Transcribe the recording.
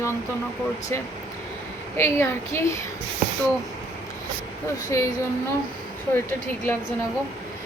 যন্ত্রণা করছে, এই আর কি। তো তো সেই জন্য শরীরটা ঠিক লাগছে না গো।